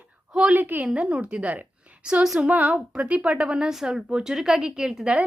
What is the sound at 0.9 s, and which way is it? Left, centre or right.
Speech, centre.